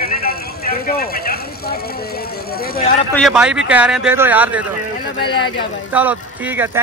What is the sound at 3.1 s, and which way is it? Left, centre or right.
Speech, centre.